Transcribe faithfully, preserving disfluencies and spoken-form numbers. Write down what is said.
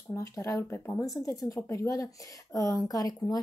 Cunoaște raiul pe pământ. Sunteți într-o perioadă uh, în care cunoașteți